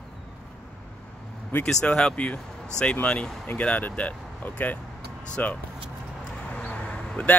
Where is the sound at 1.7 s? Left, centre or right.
Centre.